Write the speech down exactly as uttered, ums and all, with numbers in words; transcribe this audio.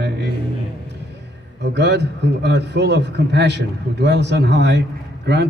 O God, who art full of compassion, who dwells on high, grant